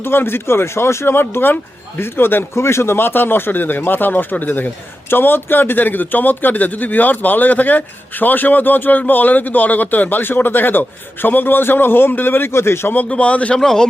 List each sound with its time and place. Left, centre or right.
0.0 s speech: left
1.0 s speech: left
5.0 s a man's voice: left
12.5 s speech: left
13.1 s a man's voice: left
13.6 s a man's voice: centre